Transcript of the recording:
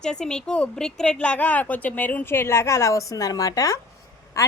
వచ్చేసి మీకు brick red లాగా, కొంచెం మెరూన్ షేడ్ లాగా అలా వస్తుంది అనమాట.